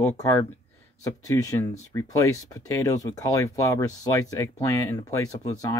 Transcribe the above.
Low carb substitutions. Replace potatoes with cauliflower, sliced eggplant in the place of lasagna.